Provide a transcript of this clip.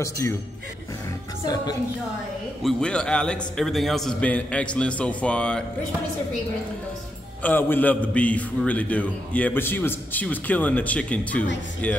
Trust you. So enjoy. We will, Alex. Everything else has been excellent so far. Which one is your favorite in those three? We love the beef. We really do. Yeah, but she was killing the chicken too. Yeah.